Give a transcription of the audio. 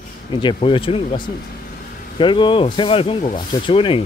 이제 보여주는 것 같습니다. 결국 새마을금고가 저축은행이